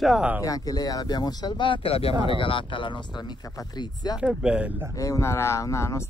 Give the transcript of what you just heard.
Ciao. E anche lei l'abbiamo salvata, l'abbiamo regalata alla nostra amica Patrizia. Che bella. È una nostra